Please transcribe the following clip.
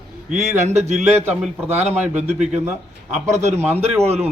ഈ രണ്ട് ജില്ലയെ തമ്മിൽ പ്രധാനമായും ബന്ധിപ്പിക്കുന്ന അപ്പുറത്തൊരു മന്ത്രി പോലും.